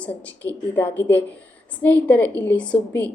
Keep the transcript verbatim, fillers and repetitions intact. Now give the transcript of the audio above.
ಸಂಚಿಕೆ ಇದಾಗಿದೆ. ಸ್ನೇಹಿತರೆ, ಇಲ್ಲಿ ಸುಬ್ಬಿ.